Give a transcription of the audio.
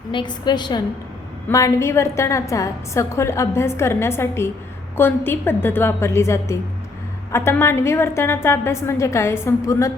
Next question, मानवी वर्तनाचा सखोल अभ्यास करण्यासाठी कोणती पद्धत वापरली जाते? आता मानवी वर्तनाचा अभ्यास म्हणजे काय? संपूर्ण.